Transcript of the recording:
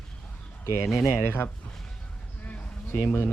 แก่แน่ๆเลยครับ